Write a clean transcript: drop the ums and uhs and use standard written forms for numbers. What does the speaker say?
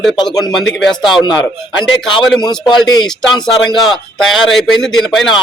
11 మందికి వేస్తా ఉన్నారు. అంటే కావలి మున్సిపాలిటీ ఇష్టానుసారంగా తయారైపోయింది. దీనిపైన.